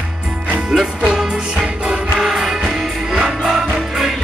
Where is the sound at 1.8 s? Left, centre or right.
Right.